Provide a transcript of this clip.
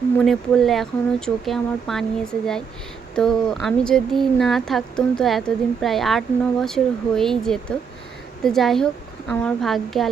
মনে পড়লে এখনও চোখে আমার পানি এসে যায়। তো আমি যদি না থাকতাম তো এতদিন প্রায় 8-9 বছর হয়েই যেত। তো যাই হোক, আমার ভাগ্যে।